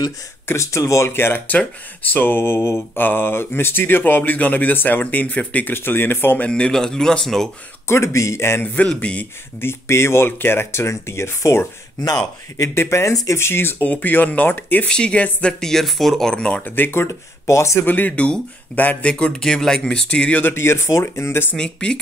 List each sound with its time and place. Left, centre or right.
0.5 s speech: left
5.8 s speech: left
6.5 s speech: centre
7.8 s speech: left
8.8 s speech: centre
9.6 s speech: left
13.1 s speech: left
13.4 s speech: left
14.9 s speech: centre
16.6 s speech: left
17.1 s speech: left
17.8 s speech: left
20.5 s speech: left
21.5 s speech: centre